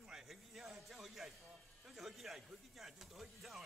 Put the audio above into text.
飞机这飞机来，这飞机来，飞机这来，飞机这。